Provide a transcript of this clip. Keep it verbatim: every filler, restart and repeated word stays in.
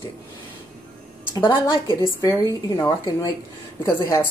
But I like it. It's very, you know, I can make, because it has